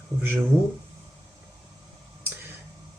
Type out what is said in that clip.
Вживу.